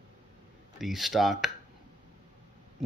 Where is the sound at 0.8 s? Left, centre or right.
Centre.